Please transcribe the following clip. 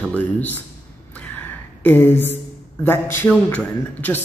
To lose is that children, just